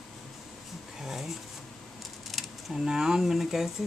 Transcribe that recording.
Okay. And now I'm going to go through